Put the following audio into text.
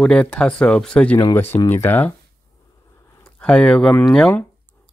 불에 타서 없어지는 것입니다. 하여금령.